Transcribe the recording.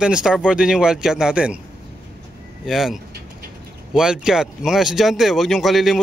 And starboard din yung Wildcat natin. Yan. Wildcat. Mga estudyante, huwag niyong kalilimutan.